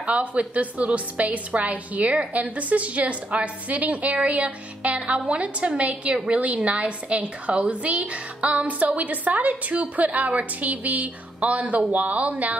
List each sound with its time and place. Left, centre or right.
0.0 s a woman's voice: right